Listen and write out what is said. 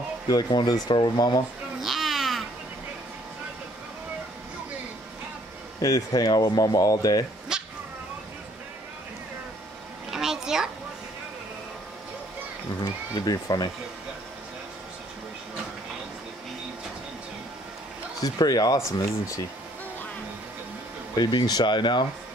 You like going to the store with Mama? Yeah. You just hang out with Mama all day? Yeah. Am I cute? Mm-hmm. You're being funny. She's pretty awesome, isn't she? Are you being shy now?